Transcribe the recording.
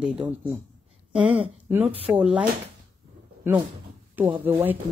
They don't know. Not for like, no, to have a white.